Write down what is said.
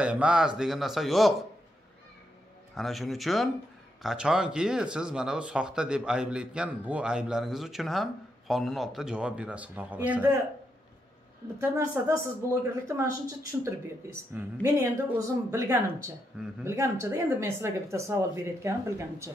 Emas degan narsa yo'q. Ana shuning uchun qachonki siz mana bu soxta deb ayblayotgan bu ayblaringiz uchun ham qonun oldida javob berasiz, xudo xohlasa. Endi bitta narsada siz blogerlikda mana shuncha tushuntirib berdingiz. Men endi o'zim bilganimchada endi men sizlarga bitta savol berayotganim bilganimcha.